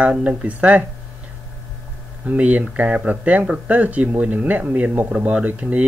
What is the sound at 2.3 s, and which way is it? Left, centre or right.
Speech, right.